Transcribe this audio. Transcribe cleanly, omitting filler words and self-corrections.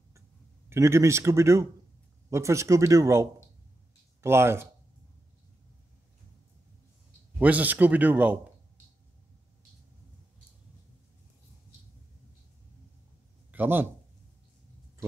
Can you give me Scooby-Doo? Look for Scooby-Doo rope. Goliath. Where's the Scooby-Doo rope? Come on.